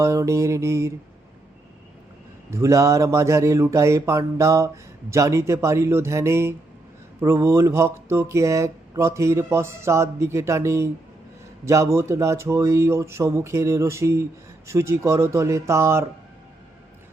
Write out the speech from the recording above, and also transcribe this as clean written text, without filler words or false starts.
নয়নের নীর। ধুলার মাঝারে লুটায়ে পাণ্ডা জানিতে পারিল ধ্যানে, প্রবল ভক্ত কে এক রথের পশ্চাৎ দিকে টানে। যাবৎ না ছই সম্মুখের রশি সূচি করতলে তার।